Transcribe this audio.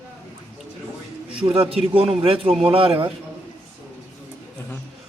Şurada trigonum retromolare var.